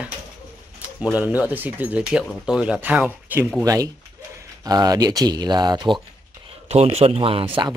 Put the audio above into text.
Một lần nữa tôi xin tự giới thiệu là tôi là Thao Chim Cu Gáy. Địa chỉ là thuộc thôn Xuân Hòa, xã.